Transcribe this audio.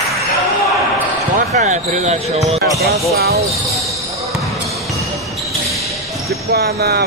Плохая передача. Вот бросал. Степанов.